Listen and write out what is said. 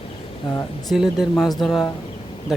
জেলেদের মাছ ধরা।